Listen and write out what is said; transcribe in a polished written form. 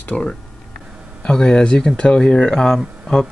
Store. Okay, as you can tell here, I'm up.